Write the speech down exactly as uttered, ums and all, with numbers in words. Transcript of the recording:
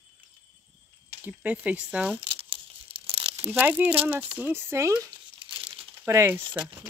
Que perfeição. E vai virando assim, sem pressa.